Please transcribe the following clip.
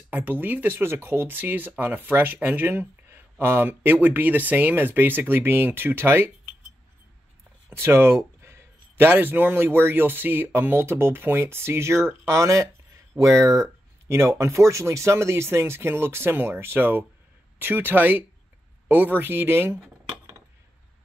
I believe this was a cold seize on a fresh engine. It would be the same as basically being too tight. So that is normally where you'll see a multiple point seizure on it, where, you know, unfortunately some of these things can look similar. So too tight, overheating.